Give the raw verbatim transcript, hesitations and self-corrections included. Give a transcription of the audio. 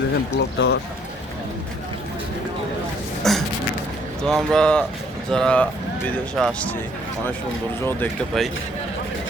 দেখেন clock tower. তো আমরা যারা বিদেশে আসছি অনেক সৌন্দর্য দেখতে পাই।